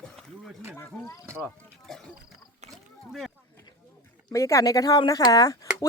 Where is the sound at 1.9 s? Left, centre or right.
Centre.